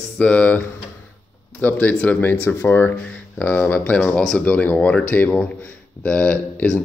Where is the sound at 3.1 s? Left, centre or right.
Left.